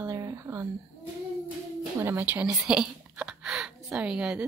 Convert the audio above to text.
On, what am I trying to say? Sorry guys.